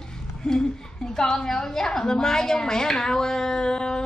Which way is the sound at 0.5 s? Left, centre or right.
Centre.